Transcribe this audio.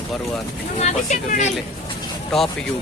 ಬರುವ ಅಂತ ವಾಪಸ್ ಈಗ ಮೇಲೆ ಟಾಪಿಗೆ.